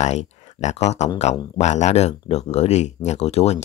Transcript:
Tại đã có tổng cộng 3 lá đơn được gửi đi nha cô chú anh.